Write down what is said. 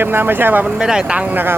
นะไม่ใช่ว่ามันไม่ได้ตังค์นะครับ